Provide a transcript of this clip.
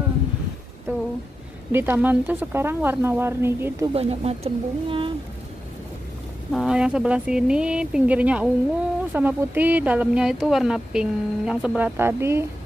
Tuh, di taman tuh sekarang warna-warni gitu, banyak macam bunga. Nah, yang sebelah sini pinggirnya ungu sama putih, dalamnya itu warna pink. Yang sebelah tadi.